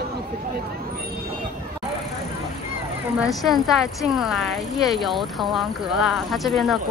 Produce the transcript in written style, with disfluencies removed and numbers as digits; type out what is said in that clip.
我们现在进来夜游滕王阁了，它这边的。